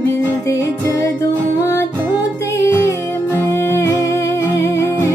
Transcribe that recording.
मिलदे जदों तू ते मैं।